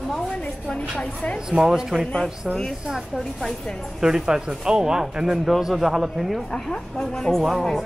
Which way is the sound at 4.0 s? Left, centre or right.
Centre.